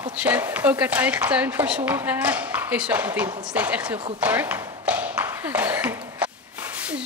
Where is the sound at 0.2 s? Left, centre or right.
Centre.